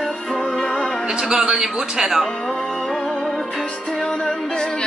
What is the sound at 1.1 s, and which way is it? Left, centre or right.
Speech, centre.